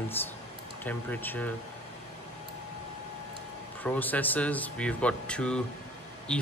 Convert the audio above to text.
Temperature processors. We've got two.